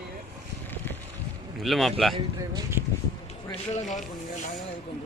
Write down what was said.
இல்லை மாப்பிள்ள. அப்புறம் எங்கெல்லாம் கவர் பண்ணுங்க, நாங்களாம் எதுக்கு?